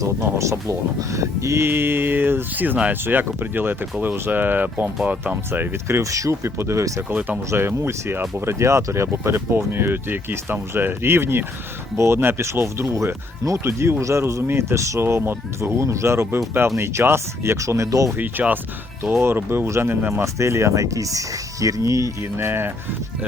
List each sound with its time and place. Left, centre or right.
0.2 s speech: right
5.5 s speech: right
5.9 s speech: right
7.1 s speech: right
7.8 s speech: right
14.4 s speech: right
15.8 s speech: right
18.2 s speech: right
20.2 s speech: right
22.2 s speech: right